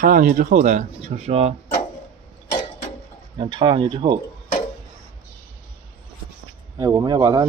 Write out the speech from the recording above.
插上去之后呢，就是说，插上去之后，哎，我们要把它。